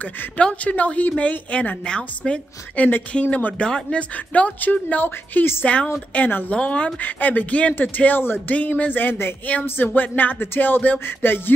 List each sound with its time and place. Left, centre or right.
0.4 s speech: left
1.9 s a woman's voice: left
3.6 s a woman's voice: left
4.3 s speech: left
5.0 s a woman's voice: left
6.5 s a woman's voice: left
7.0 s speech: left
10.4 s a woman's voice: left
11.2 s a sound: left